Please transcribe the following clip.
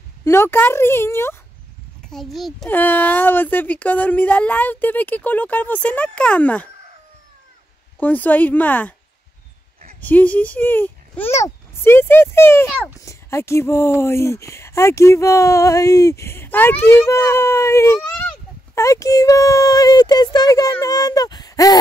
No carrinho? Carrito. Ah, você ficou dormida lá, eu tive que colocar você na cama. Com sua irmã. Sim, sim, sim. Não. Sim, sim, sim. Não. Aqui vou, aqui vou, aqui vou, aqui vou, te estou ganhando.